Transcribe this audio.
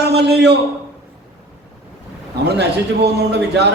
വിചാരമല്ലയോ? നമ്മൾ നശിച്ചു പോകുന്നതുകൊണ്ട് വിചാരം.